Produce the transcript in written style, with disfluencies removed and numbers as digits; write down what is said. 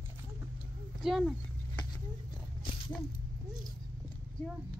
جانم. جان.